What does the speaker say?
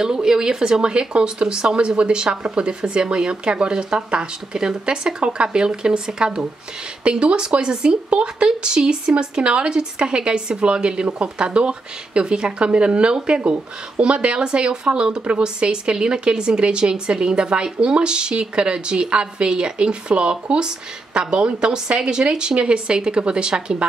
Eu ia fazer uma reconstrução, mas eu vou deixar pra poder fazer amanhã, porque agora já tá tarde. Tô querendo até secar o cabelo aqui no secador. Tem duas coisas importantíssimas que na hora de descarregar esse vlog ali no computador, eu vi que a câmera não pegou. Uma delas é eu falando pra vocês que ali naqueles ingredientes ali ainda vai uma xícara de aveia em flocos, tá bom? Então segue direitinho a receita que eu vou deixar aqui embaixo.